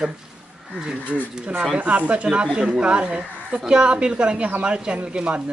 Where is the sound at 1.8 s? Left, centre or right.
Right.